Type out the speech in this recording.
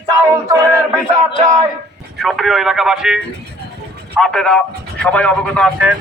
চাউল চোরের বিচার চাই। সুপ্রিয় এলাকাবাসী, আপনারা সবাই অবগত আছেন।